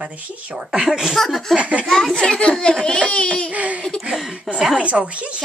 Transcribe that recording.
By the seashore. Sally's old seashore.